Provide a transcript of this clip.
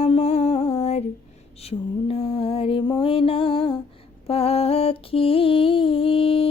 আমার সোনার ময়না পাখি।